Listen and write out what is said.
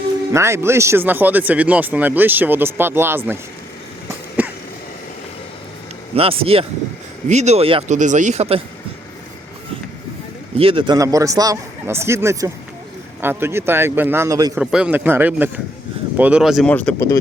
Найближче знаходиться, відносно найближче, водоспад Лазний. У нас є відео, як туди заїхати. Їдете на Борислав, на Східницю, а тоді так якби на Новий Кропивник, на Рибник. По дорозі можете подивитися.